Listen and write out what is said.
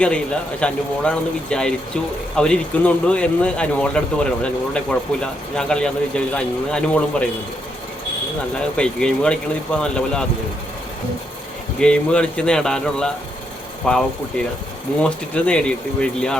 അറിയില്ല, പക്ഷെ അനുമോളാണെന്ന് വിചാരിച്ചു അവരിയ്ക്കുന്നുണ്ട് എന്ന് അനുമോളുടെ അടുത്ത് പറയണം. പക്ഷെ അനുമോളുടെ കുഴപ്പമില്ല, ഞാൻ കളിയാന്ന് വിചാരിച്ചു അന്ന് അനുമോളും പറയുന്നുണ്ട്. നല്ല ഫേക്ക് ഗെയിം കളിക്കണത് ഇപ്പോൾ നല്ലപോലെ ആദ്യമാണ്. ഗെയിം കളിച്ച് നേടാനുള്ള പാവക്കുട്ടീനെ മോഷ്ടിച്ച് നേടിയിട്ട് വലിയ.